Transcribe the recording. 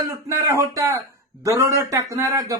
लुटणारा होता, दरोडा टाकणारा.